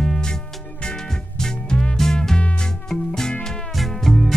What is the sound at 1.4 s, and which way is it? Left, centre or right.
Music, left.